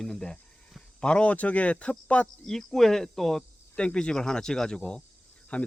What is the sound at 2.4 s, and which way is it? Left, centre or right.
Speech, centre.